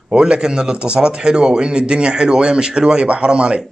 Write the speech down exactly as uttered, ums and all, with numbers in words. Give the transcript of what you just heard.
وأقول لك ان الاتصالات حلوة وان الدنيا حلوة وهي مش حلوة، يبقى حرام عليا.